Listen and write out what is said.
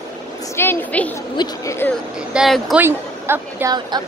Strange fish which that are going up, down, up.